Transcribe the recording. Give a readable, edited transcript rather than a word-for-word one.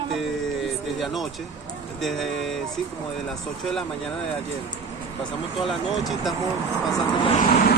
Desde anoche, sí, como de las 8 de la mañana de ayer. Pasamos toda la noche y estamos pasando.